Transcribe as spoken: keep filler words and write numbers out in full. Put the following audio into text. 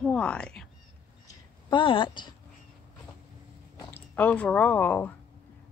Why. But overall,